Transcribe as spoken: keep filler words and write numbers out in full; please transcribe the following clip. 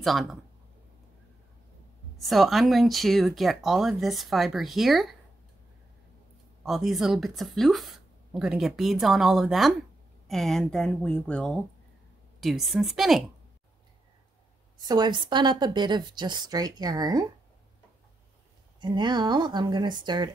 On them. So I'm going to get all of this fiber here, all these little bits of floof. I'm going to get beads on all of them, and then we will do some spinning. So I've spun up a bit of just straight yarn, and now I'm going to start